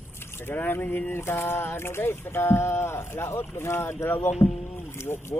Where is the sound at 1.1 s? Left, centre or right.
Left.